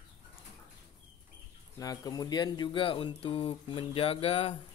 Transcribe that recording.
Nah, kemudian juga untuk menjaga